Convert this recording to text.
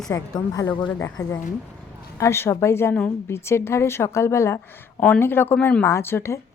একদম ভালো করে দেখা যায়নি। আর সবাই জানো বিচের ধারে সকালবেলা অনেক রকমের মাছ ওঠে।